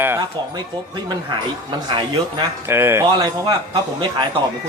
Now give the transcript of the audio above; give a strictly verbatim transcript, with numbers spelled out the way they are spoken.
ถ้าของไม่ครบเฮ้ยมันหายมันหายเยอะนะ เออ เพราะอะไรเพราะว่าถ้าผมไม่ขายต่อผม